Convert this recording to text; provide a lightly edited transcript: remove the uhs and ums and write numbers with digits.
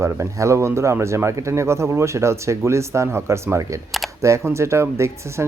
পারবেন। হ্যালো বন্ধুরা, আমরা যে মার্কেটটা নিয়ে কথা বলবো সেটা হচ্ছে গুলিস্তান হকার্স মার্কেট। তো এখন যেটা দেখতেছেন।